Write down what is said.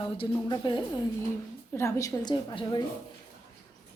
ওই যে নোংরা রাবিশ ফেলছে ওই পাশের বাড়ি।